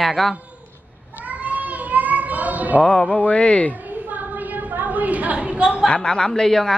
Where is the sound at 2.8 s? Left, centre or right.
Centre.